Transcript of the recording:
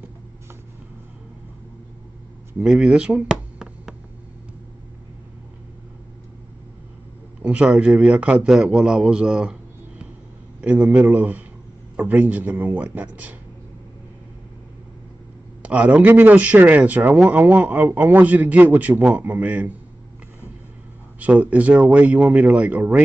Maybe this one? I'm sorry, JB. I caught that while I was in the middle of arranging them and whatnot. Don't give me no sure answer. I want you to get what you want, my man. So, is there a way you want me to arrange?